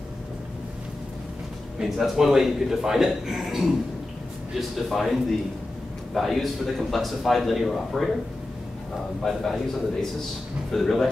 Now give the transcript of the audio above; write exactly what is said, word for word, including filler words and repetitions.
I mean, so that's one way you could define it. Just define the values for the complexified linear operator um, by the values on the basis for the real vector.